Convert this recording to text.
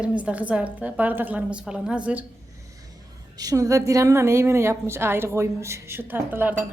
De kızardı. Bardaklarımız falan hazır. Şunu da Dilan'la Eymen'e yapmış, ayrı koymuş. Şu tatlılardan.